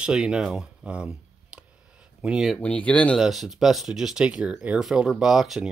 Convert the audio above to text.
So you know, when you get into this, it's best to just take your air filter box and